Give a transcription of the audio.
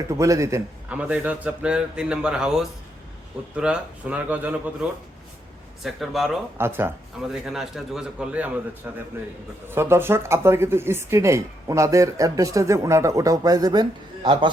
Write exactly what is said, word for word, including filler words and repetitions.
একটু বলে দিতেন। আমাদের এটা হচ্ছে আপনার তিন নম্বর হাউস, উত্তরা সোনারগাঁও জনপথ রোড, সেক্টর বারো। আচ্ছা। আমাদের এখানে আসলে যোগাযোগ করলে আমাদের সাথে আপনি ই করতে পারবেন। তো দর্শক, আপনারা কিন্তু স্ক্রিনেই ওনাদের অ্যাড্রেসটা যে ওনাটা ওটাও পেয়ে যাবেন। আর।